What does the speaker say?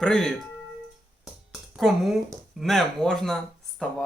Привіт! Кому не можна ставати?